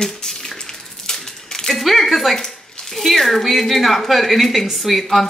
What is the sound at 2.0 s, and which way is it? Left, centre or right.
Speech, centre.